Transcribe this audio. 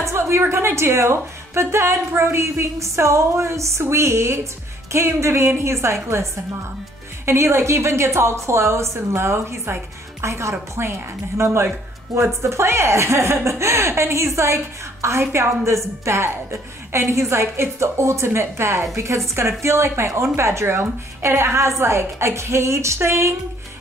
That's what we were gonna do. But then Brody, being so sweet, came to me and he's like, listen, Mom. And he like even gets all close and low. He's like, I got a plan. And I'm like, what's the plan? And he's like, I found this bed. And he's like, it's the ultimate bed because it's gonna feel like my own bedroom. And it has like a cage thing.